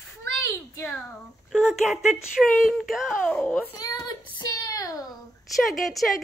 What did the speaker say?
Train go. Look at the train go. Choo choo. Chugga chugga.